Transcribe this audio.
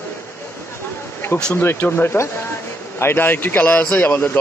খুব সুন্দর একটি ওড়না এটা। আর এটা আরেকটি কালার আছে আমাদের।